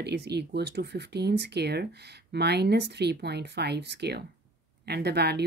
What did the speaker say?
Is equals to 15 square minus 3.5 square, and the value.